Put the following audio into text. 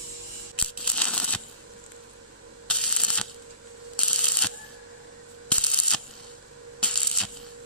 (no speech)